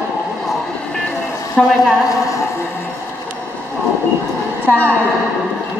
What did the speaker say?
ทำไมคะ ใช่